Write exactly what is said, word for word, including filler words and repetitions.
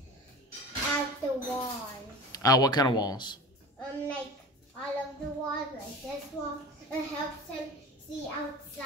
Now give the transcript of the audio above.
Out the walls. Uh, what kind of walls? Um, like all of the walls, like this wall. It helps him see outside.